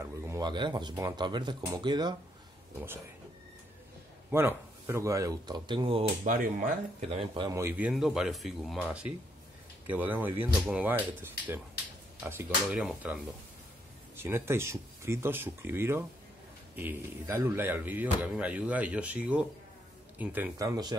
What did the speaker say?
Árbol, cómo va a quedar cuando se pongan todas verdes, cómo queda, cómo se ve. Bueno, espero que os haya gustado. Tengo varios más que también podemos ir viendo, varios ficus más así, que podemos ir viendo cómo va este sistema. Así que os lo iré mostrando. Si no estáis suscritos, suscribiros y darle un like al vídeo, que a mí me ayuda y yo sigo intentando ser.